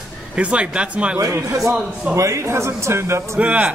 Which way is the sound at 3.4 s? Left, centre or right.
Centre.